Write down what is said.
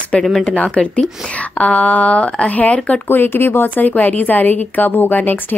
Experiment ना करती। Hair cut को लेके भी बहुत सारी क्वेरीज आ रही है कि कब होगा नेक्स्ट।